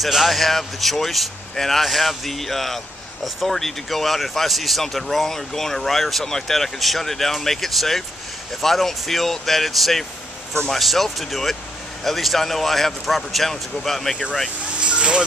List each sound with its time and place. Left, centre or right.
0.0 s speech: centre
14.8 s speech: right